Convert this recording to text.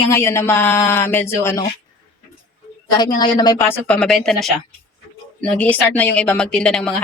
Ngayon na medyo ano, kahit nga ngayon na may pasok pa, mabenta na siya. Nag-i-start na yung iba magtinda ng mga